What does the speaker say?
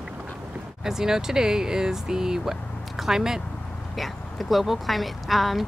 As you know, today is the climate? Yeah, the Global Climate